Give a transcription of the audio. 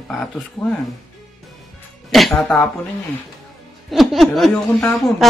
Sapatos ko nga. Tatapon na niya eh. Pero ayokong tapon.